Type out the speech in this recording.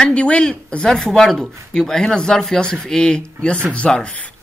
عندي well ظرف برضو، يبقى هنا الظرف يصف إيه؟ يصف ظرف.